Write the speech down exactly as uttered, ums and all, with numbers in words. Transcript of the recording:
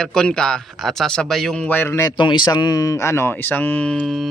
Aircon ka at sasabay yung wire netong isang ano, isang.